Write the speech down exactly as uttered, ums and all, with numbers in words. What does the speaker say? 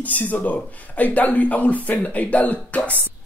Ciseaux d'or, ay dàll yu amul fenn, ay dàll classe.